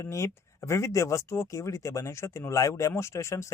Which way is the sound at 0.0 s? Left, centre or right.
Left.